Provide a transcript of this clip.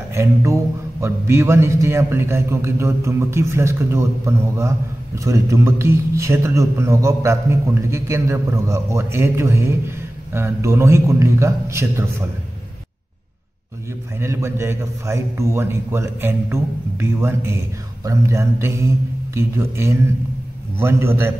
N2 और B1 इसलिए यहाँ पर लिखा है क्योंकि जो चुंबकीय फ्लक्स का जो उत्पन्न होगा, सॉरी चुंबकीय क्षेत्र जो उत्पन्न होगा वो प्राथमिक कुंडली के केंद्र पर होगा, और A जो है दोनों ही कुंडली का क्षेत्रफल। तो ये फाइनली बन जाएगा phi 21 equal N2 B1 A। और हम जानते हैं कि जो N1 जो होता है।